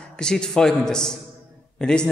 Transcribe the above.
Geschieht Folgendes. Wir lesen